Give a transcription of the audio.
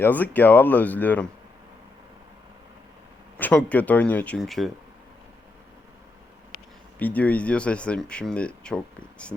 Yazık ya, vallahi üzülüyorum. Çok kötü oynuyor çünkü. Video izliyorsa işte şimdi çok sinir.